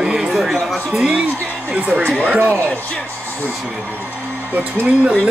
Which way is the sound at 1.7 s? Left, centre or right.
Right.